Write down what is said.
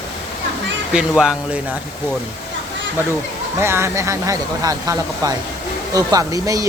เป็นวังเลยนะทุกคน มาดูไม่ให้ไม่ให้ไม่ให้เดี๋ยวก็ทานข้าวแล้วก็ไป เออฝั่งนี้ไม่